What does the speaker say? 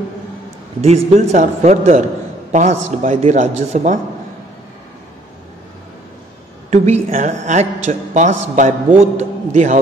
These bills are further passed by the Rajya Sabha to be an act passed by both the